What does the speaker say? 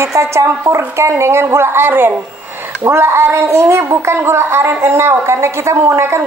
Kita campurkan dengan gula aren. Gula aren ini bukan gula aren enau, karena kita menggunakan